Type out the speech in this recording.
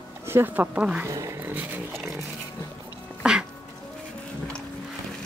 Все, попала.